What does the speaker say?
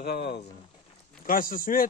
Qaysi svet?